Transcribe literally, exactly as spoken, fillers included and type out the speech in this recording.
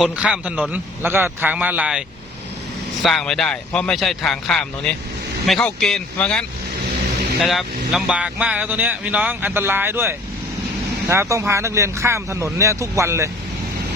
คนข้ามถนนแล้วก็ทางม้าลาย สร้างไม่ได้ เพราะไม่ใช่ทางข้ามตรงนี้ ไม่เข้าเกณฑ์ว่างั้น นะครับลำบากมากแล้วตรงนี้พี่น้องอันตรายด้วย นะครับต้องพานักเรียนข้ามถนนเนี่ยทุกวันเลย